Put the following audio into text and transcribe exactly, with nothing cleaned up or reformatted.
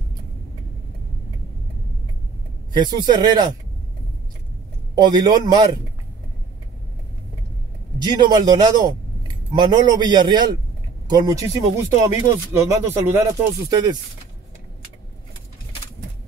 Jesús Herrera, Odilón Mar, Gino Maldonado, Manolo Villarreal. Con muchísimo gusto, amigos, los mando a saludar a todos ustedes.